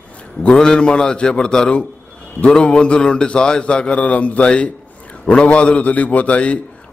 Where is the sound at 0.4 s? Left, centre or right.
Centre.